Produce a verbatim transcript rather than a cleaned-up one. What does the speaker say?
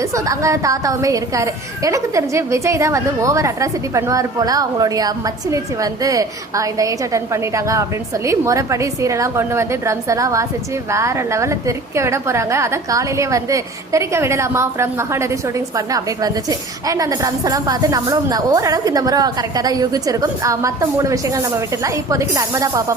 So அங்கே தாத்தாவுமே இருக்காரு. எனக்கு தெரிஞ்சு விஜய் தான் வந்து ஓவர் அட்ராசிட்டி பண்ணுவார் போல. அவங்களுடைய மச்சினிச்சி வந்து ஆஹ், இந்த ஏஜ் அட்டன் பண்ணிட்டாங்க அப்படின்னு சொல்லி முறைப்படி சீரெல்லாம் கொண்டு வந்து ட்ரம்ஸ் எல்லாம் வாசிச்சு வேற லெவலில் தெறிக்க விட போறாங்க. அதான் காலையிலேயே வந்து தெறிக்க விடலாமா ஃப்ரம் மகாநதி ஷூட்டிங்ஸ் பண்ண அப்படின்னு வந்துச்சு. அண்ட் அந்த ட்ரம்ஸ் எல்லாம் பார்த்து நம்மளும் ந- ஓரளவுக்கு இந்த முறை கரெக்டாக தான் யூகிச்சிருக்கும். மற்ற மூணு விஷயங்கள் நம்ம விட்டுடலாம். இப்போதைக்கு நர்மதா பாப்பா.